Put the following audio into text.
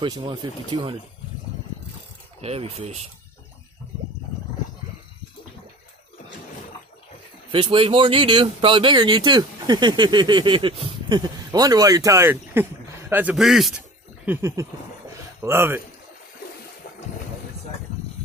Pushing 150, 200. Heavy fish. Fish weighs more than you do. Probably bigger than you too. I wonder why you're tired. That's a beast. Love it.